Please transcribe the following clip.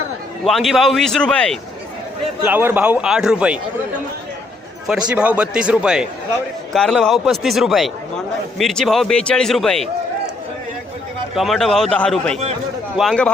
वांगी भाव 20 रुपये, फ्लावर भाव 8 रुपये, फरशी भाव 32 रुपये, कारलं भाव 35 रुपये, मिरची भाव 42 रुपये, टोमॅटो भाव 10 रुपये, वांग भाव.